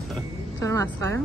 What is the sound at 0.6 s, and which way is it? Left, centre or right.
Speech, centre.